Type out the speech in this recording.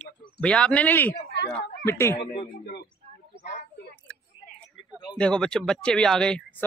भैया आपने नहीं ली मिट्टी? देखो बच्चे भी आ गए सब।